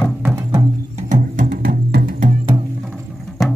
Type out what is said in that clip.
(no speech)